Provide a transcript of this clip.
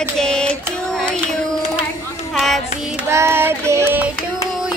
Birthday to you. Happy birthday to.